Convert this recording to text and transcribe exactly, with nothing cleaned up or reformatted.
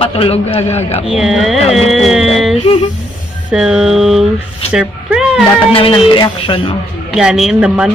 Patulog aga-aga po. Yes. So, surprise! Dapat namin ang reaction mo. Gani, naman.